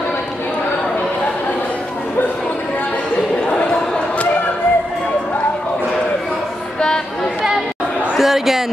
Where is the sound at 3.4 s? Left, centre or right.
Centre.